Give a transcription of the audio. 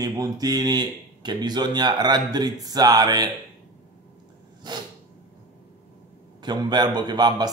Puntini che bisogna raddrizzare, che è un verbo che va abbastanza.